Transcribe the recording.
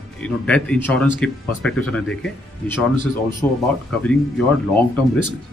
Death insurance के perspective से न देखें, insurance is also about covering your long term risk.